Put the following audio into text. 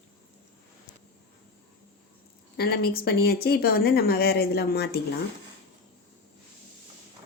நல்லா மிக்ஸ் பண்ணியாச்சு. இப்போ வந்து நம்ம வேறு இதில் மாற்றிக்கலாம்.